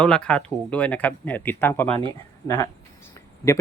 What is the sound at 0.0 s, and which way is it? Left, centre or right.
Speech, centre.